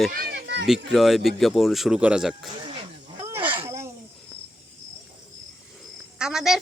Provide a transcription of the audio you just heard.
বিক্রয় বিজ্ঞাপন শুরু করা যাক। আমাদের।